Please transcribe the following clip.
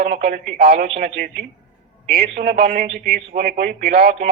కలిసి ఆలోచన చేసి యేసును బంధించి తీసుకొని పోయి పిలాతు.